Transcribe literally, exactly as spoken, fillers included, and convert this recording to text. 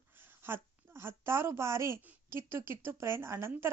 ಹತ್ ಹತ್ತಾರು ಬಾರಿ ಕಿತ್ತು ಕಿತ್ತು ಪ್ರಯತ್ನ ಅನಂತರ.